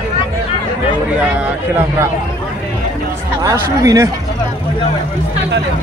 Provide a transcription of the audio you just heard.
बरिया खेलाफ्रा गासिबो बेनो।